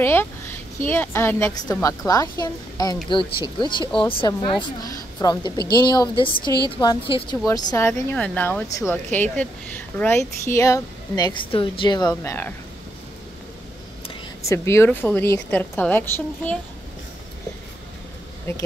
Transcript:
Here next to McLaughlin and Gucci. Gucci also moved from the beginning of the street, 150 Worth Avenue, and now it's located right here next to Jewelmer. It's a beautiful Richter collection here. Look